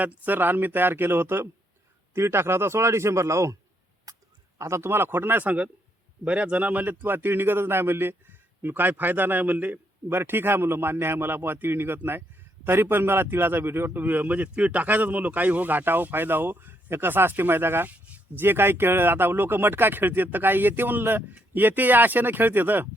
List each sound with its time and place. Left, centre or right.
0.0 s a man's voice: right
2.1 s a man's voice: right
4.5 s speech: right
4.9 s a man's voice: right
5.4 s a man's voice: right
6.8 s a man's voice: right
10.1 s a man's voice: right
17.9 s a sound: right
18.3 s a man's voice: right